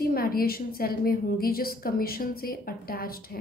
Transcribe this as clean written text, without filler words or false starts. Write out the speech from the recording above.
मेडिएशन cell में होंगी जिस कमीशन से अटैच्ड है।